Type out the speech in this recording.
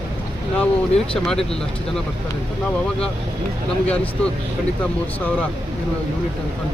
ನಾವು ನಿರೀಕ್ಷೆ ಮಾಡಿರಲಿಲ್ಲ ಅಷ್ಟು ಜನ ಬರ್ತಾರೆ ಅಂತ. ನಾವು ಅವಾಗ ನಮಗೆ ಅನಿಸ್ತು, ಖಂಡಿತ 3000 ಏನು ಯೂನಿಟ್.